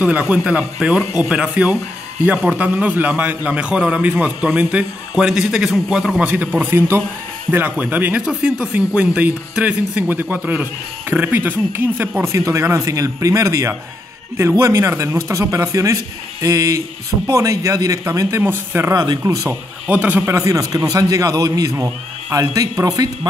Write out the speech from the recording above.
De la cuenta la peor operación y aportándonos la mejor ahora mismo actualmente, 47, que es un 4,7% de la cuenta. Bien, estos 153, 154 euros, que repito, es un 15% de ganancia en el primer día del webinar de nuestras operaciones, supone ya directamente hemos cerrado incluso otras operaciones que nos han llegado hoy mismo al take profit.